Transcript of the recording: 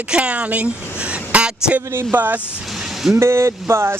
County, activity bus, mid bus.